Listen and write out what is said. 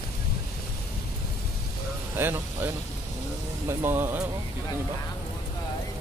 Ayan oh, ayan oh. May mga, ano, oh, kita niyo ba?